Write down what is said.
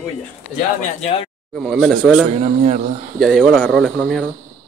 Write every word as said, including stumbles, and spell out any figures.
Ya, mira, ya. Como en Venezuela. Soy una mierda. Ya Diego la agarró, es una mierda.